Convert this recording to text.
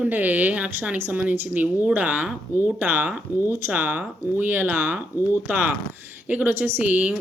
ఉండే అక్షరానికి సంబంధించింది ఊడ, ఊట, ఊచ, ఊయల, ఊత. ఇక్కడ వచ్చేసి.